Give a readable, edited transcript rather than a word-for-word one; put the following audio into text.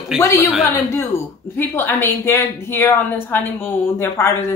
What do you want to do? People, I mean, they're here on this honeymoon. They're part of